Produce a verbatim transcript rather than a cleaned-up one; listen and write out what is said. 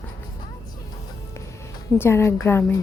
যারা গ্রামে।